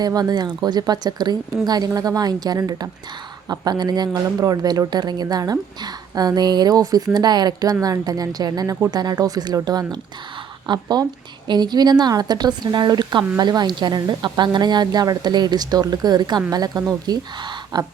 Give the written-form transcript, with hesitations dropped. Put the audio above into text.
വന്ന് ഞങ്ങൾക്ക് കുറച്ച് പച്ചക്കറി കാര്യങ്ങളൊക്കെ വാങ്ങിക്കാനുണ്ട് കേട്ടോ. അപ്പം അങ്ങനെ ഞങ്ങളും ബ്രോഡ്വേയിലോട്ട് ഇറങ്ങിയതാണ്. നേരെ ഓഫീസിൽ നിന്ന് ഡയറക്റ്റ് വന്നതാണ് കേട്ടോ. ഞാൻ ചേട്ടൻ എന്നെ കൂട്ടാനായിട്ട് ഓഫീസിലോട്ട് വന്നു. അപ്പോൾ എനിക്ക് പിന്നെ നാളത്തെ ഡ്രസ്സിനിടാനുള്ള ഒരു കമ്മൽ വാങ്ങിക്കാനുണ്ട്. അപ്പം അങ്ങനെ ഞാൻ അവിടുത്തെ ലേഡീസ് സ്റ്റോറിൽ കയറി കമ്മലൊക്കെ നോക്കി.